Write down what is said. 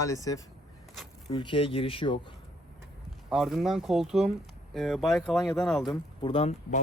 Maalesef ülkeye girişi yok. Ardından koltuğum Bike Alanya'dan aldım. Buradan.